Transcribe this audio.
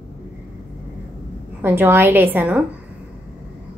కొంచెం ఆయిల్ వేసాను.